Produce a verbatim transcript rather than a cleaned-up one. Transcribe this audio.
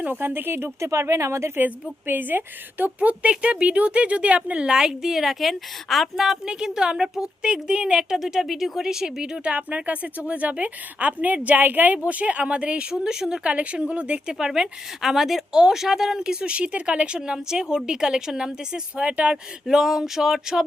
ওখান থেকেই ঢুকতে পারবেন আমাদের ফেসবুক পেজে। তো প্রত্যেকটা ভিডিওতে যদি আপনি লাইক দিয়ে রাখেন, আপনা আপনি কিন্তু আমরা প্রত্যেক দিন একটা দুইটা ভিডিও করি, সেই ভিডিওটা আপনার কাছে চলে যাবে। আপনার জায়গায় বসে আমাদের এই সুন্দর সুন্দর কালেকশনগুলো দেখতে পারবেন। আমাদের অসাধারণ কিছু শীতের কালেকশন নামছে, হড্ডি কালেকশন নামতেছে, sweater, long short সব।